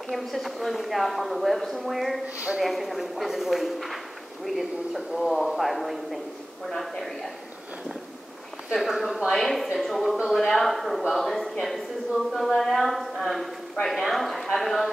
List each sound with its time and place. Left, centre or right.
0.1 s a woman's voice: centre
2.2 s speech: right
2.6 s a woman's voice: centre
8.7 s a woman's voice: centre